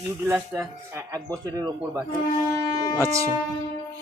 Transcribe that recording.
ইউডিলাসটা 1 বছরের ওপর বাঁচে। আচ্ছা।